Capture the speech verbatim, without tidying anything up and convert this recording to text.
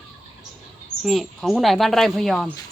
นี่ของคุณหน่อยบ้านไร่พยอม